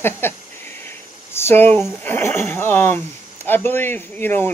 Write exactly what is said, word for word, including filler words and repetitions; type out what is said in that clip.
So, um, I believe, you know,